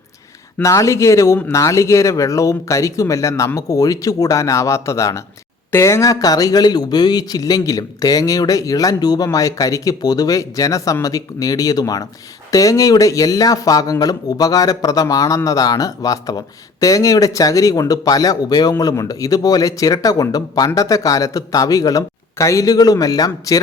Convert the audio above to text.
നാളികേരവും നാളികേര വെള്ളവും കരിക്കുമെല്ലാം നമുക്ക് ഒഴിച്ചുകൂടാനാവാത്തതാണ്. തേങ്ങ കറികളിൽ ഉപയോഗിച്ചില്ലെങ്കിലും തേങ്ങയുടെ ഇളം രൂപമായ കരിക്ക് പൊതുവെ ജനസമ്മതി നേടിയതുമാണ്. തേങ്ങയുടെ എല്ലാ ഭാഗങ്ങളും ഉപകാരപ്രദമാണെന്നതാണ് വാസ്തവം. തേങ്ങയുടെ ചകിരി കൊണ്ട് പല ഉപയോഗങ്ങളുമുണ്ട്. ഇതുപോലെ ചിരട്ട കൊണ്ടും. പണ്ടത്തെ കാലത്ത് തവികളും കൈലുകളുമെല്ലാം.